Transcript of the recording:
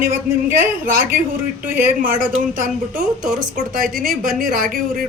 ಇವತ್ತು ನಿಮಗೆ ರಾಗಿ ಹುರಿಟ್ಟು ಹೇಗೆ ಮಾಡೋದು ಅಂತ ಅಂದ್ಬಿಟ್ಟು ತೋರಿಸ್ಕೊಡ್ತಾ ಇದ್ದೀನಿ. ಬನ್ನಿ, ರಾಗಿ ಹುರಿ.